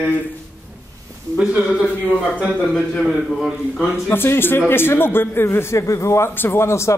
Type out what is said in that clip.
Myślę, że tym miłym akcentem będziemy powoli kończyć. Znaczy, jeśli mógłbym, jakby przywołana została